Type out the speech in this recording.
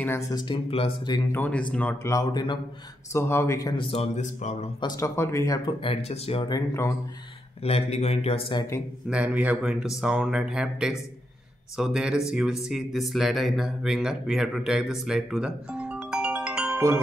And 16 Plus ringtone is not loud enough. So how we can resolve this problem? First of all, we have to adjust your ringtone, likely going to your setting, then we have going to sound and haptics. So there is, you will see this ladder in a ringer. We have to take this slide to the full.